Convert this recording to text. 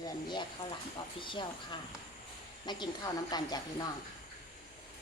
รือนแยกข้าวหลาม Official ค่ะ มากินข้าวนำกันจ้ะพี่น้อง